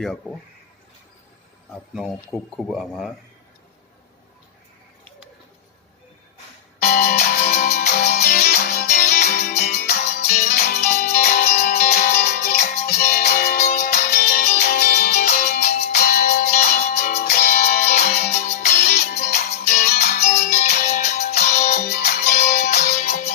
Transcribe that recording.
આપો. આપનો ખૂબ ખૂબ આભાર.